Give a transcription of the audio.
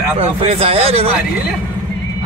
Empresa aérea, né? Marília.